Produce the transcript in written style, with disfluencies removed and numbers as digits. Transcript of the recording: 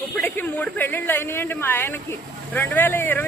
ఇప్పటికి 3 పెళ్లిళ్ళు అయినాయండి మా ఆయనకి. 2020.